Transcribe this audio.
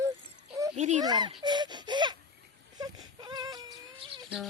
இரு இரு வரேன். இதோ.